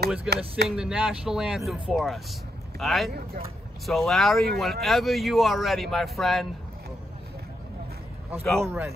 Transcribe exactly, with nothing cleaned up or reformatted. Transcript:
Who is gonna sing the national anthem for us. All right? So Larry, whenever you are ready, my friend. I was born ready.